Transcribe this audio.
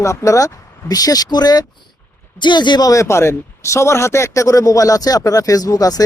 আপনারা বিশেষ করে যে যেভাবে পারেন, সবার হাতে একটা করে মোবাইল আছে, আপনারা ফেসবুক আছে।